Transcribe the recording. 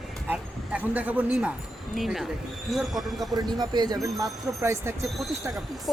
আর এখন দেখাবো নিমা। নিমা। এই যে দেখেন, পিওর কটন কাপড়ের নিমা পেয়ে যাবেন, মাত্র প্রাইস থাকছে 25 টাকা পিস।